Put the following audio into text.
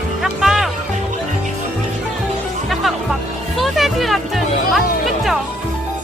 약간 막 소세지 같은 맛? 그쵸?